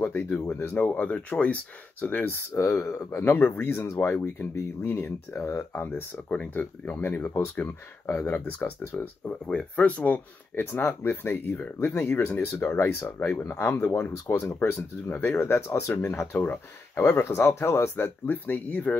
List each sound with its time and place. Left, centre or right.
0.0 s speech: left
2.9 s speech: left
3.3 s speech: left
3.7 s speech: left
5.8 s speech: left
9.5 s speech: left
10.5 s speech: left
14.4 s speech: left
17.5 s speech: left